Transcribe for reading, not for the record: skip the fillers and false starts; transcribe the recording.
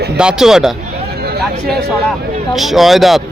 দাঁত কয়টা? 6 দাঁত।